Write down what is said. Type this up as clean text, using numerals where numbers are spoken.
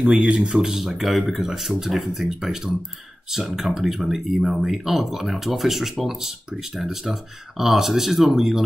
We're using filters as I go because I filter different things based on certain companies when they email me. Oh, I've got an out of office response, pretty standard stuff. So this is the one where you're going